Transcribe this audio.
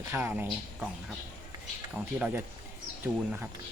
ค่าในกล่องนะครับ กล่องที่เราจะ จูนนะครับ